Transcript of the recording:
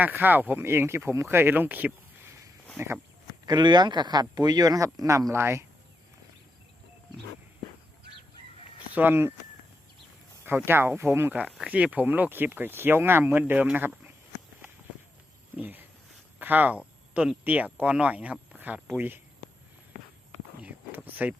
ข้าวผมเองที่ผมเคยลงคลิป นะครับกระเหลืองกับขาดปุ๋ยอยู่นะครับน้ำลาย ส่วน ข้าวเจ้าของผมกับที่ผมลงคลิปก็เขียวงามเหมือนเดิมนะครับ นี่ ข้าวต้นเตี้ยกอน้อยนะครับ ขาดปุ๋ย นี่ครับต้องใส่